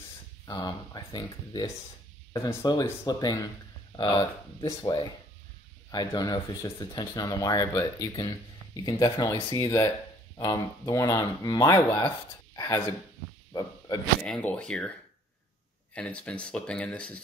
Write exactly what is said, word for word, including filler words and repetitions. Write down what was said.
Um, I think this has been slowly slipping uh, this way. I don't know if it's just the tension on the wire, but you can you can definitely see that um, the one on my left has a, a, an angle here, and it's been slipping, and this is